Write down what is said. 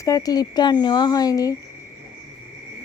ক্লিপটা আর নেওয়া হয়নি।